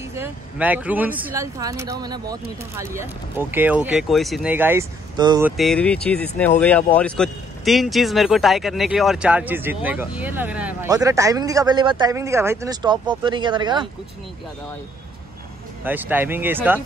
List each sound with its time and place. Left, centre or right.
0.2 s speech: centre
5.6 s speech: centre
15.8 s speech: centre